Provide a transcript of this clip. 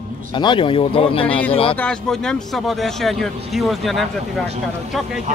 Hát nagyon jó dolog, nem házol át. Adásban, hogy nem szabad esernyőt kihozni a Nemzeti Vásárra. Csak egy.